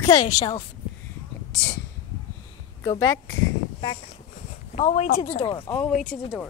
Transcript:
Kill yourself. Go back, back, all the way to the door, all the way to the door.